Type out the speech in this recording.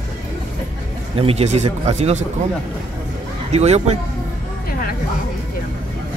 Ya, mi así no se come. Digo yo, pues. Déjala que como quieran.